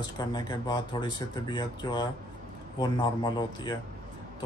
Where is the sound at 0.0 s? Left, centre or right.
Centre.